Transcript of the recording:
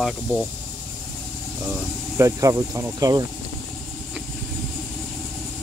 Lockable bed cover, tonneau cover.